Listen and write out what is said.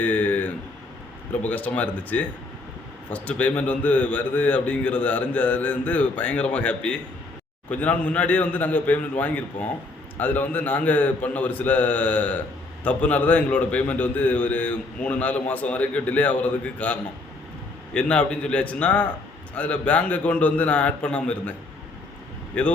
ரொம்ப கஷ்டமாக இருந்துச்சு. ஃபஸ்ட்டு பேமெண்ட் வந்து வருது அப்படிங்கிறத அறிஞ்சதுலேருந்து பயங்கரமாக ஹாப்பி. கொஞ்ச நாள் முன்னாடியே வந்து நாங்கள் பேமெண்ட் வாங்கியிருப்போம். அதில் வந்து நாங்கள் பண்ண ஒரு சில தப்புனால தான் எங்களோட பேமெண்ட் வந்து ஒரு 3-4 மாதம் வரைக்கும் டிலே ஆகிறதுக்கு காரணம் என்ன அப்படின்னு சொல்லியாச்சுன்னா, அதில் பேங்க் அக்கௌண்ட் வந்து நான் ஆட் பண்ணாமல் இருந்தேன். ஏதோ.